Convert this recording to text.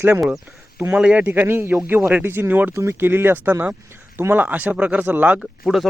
असल्यामुळं तुम्हाला या ठिकाणी योग्य व्हरायटीची निवड तुम्ही केलेली असताना तुम्हाला अशा प्रकारचा लाग पुढं.